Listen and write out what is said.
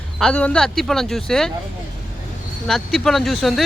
அது வந்து அத்திப்பழம் ஜூஸு. அத்திப்பழம் ஜூஸ் வந்து.